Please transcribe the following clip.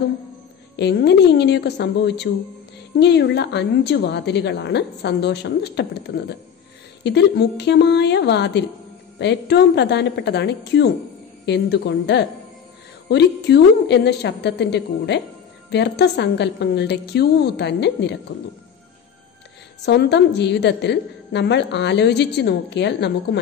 എങ്ങനെ ഇങ്ങനെയൊക്കെ സംഭവിച്ചു? ഇങ്ങനെയുള്ള 5 വാതിലുകളാണ് സന്തോഷം നഷ്ടപ്പെടുത്തുന്നത്. ഇതിൽ മുഖ്യമായ വാതിൽ, ഏറ്റവും പ്രധാനപ്പെട്ടതാണ് ക്യൂം. എന്തുകൊണ്ട്? ഒരു ക്യൂം എന്ന ശബ്ദത്തിന്റെ കൂടെ വ്യർത്ഥ സങ്കല്പങ്ങളുടെ ക്യൂ തന്നെ നിരക്കുന്നു. സ്വന്തം ജീവിതത്തിൽ നമ്മൾ ആലോചിച്ച് നോക്കിയാൽ നമുക്ക്